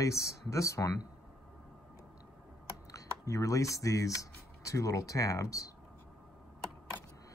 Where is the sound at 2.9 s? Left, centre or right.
Left.